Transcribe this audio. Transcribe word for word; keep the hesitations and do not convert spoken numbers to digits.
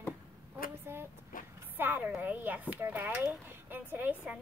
What was it? Saturday, yesterday, and today's Sunday.